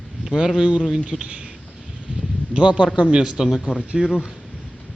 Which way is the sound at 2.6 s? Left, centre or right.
Right.